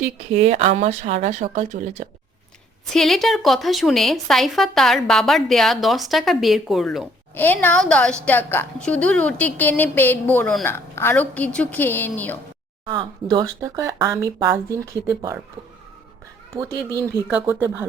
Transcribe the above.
খেয়ে আমার সারা সকাল চলে যাবে। ছেলেটার কথা শুনে সাইফা তার বাবার দেয়া 10 টাকা বের করলো। এ নাও 10 টাকা, শুধু রুটি কিনে পেট ভরো না, আরো কিছু খেয়ে নিও। মা, 10 টাকায় আমি 5 দিন খেতে পারবো। প্রতিদিন ভিক্ষা করতে ভালো।